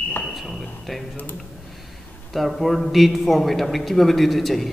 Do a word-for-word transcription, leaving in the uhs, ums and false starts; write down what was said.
এটা হচ্ছে আমাদের টাইম জোন। তারপর ডেট ফরম্যাট আমরা কিভাবে দিতে চাই।